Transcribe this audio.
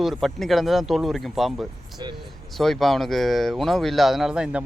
பட்டினி கிடந்து தான் தோல் உரிக்கும் பாம்பு. ஸோ இப்போ அவனுக்கு உணவு இல்லை, அதனால தான் இந்த.